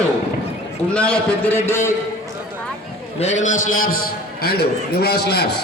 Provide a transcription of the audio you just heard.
Gunnala Peddireddy, మేఘనా slabs and Nivas slabs.